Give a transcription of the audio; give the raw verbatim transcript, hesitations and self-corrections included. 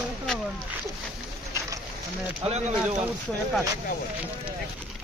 અને ચૌદસો એકાસી.